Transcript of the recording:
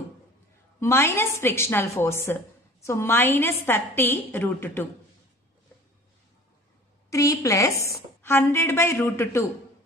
Minus frictional force. So minus 30 root 2. 3 plus 100 by root 2.